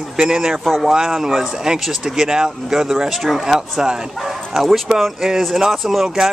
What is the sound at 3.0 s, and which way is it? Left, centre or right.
Speech, centre.